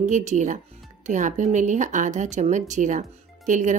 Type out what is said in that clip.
जीरा। तो यहाँ पे हमने लिया आधा चम्मच जीरा। तेल गरम।